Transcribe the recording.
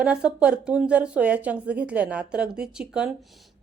पण असं परतून जर सोया चंक्स घेतले ना तर अगदी चिकन.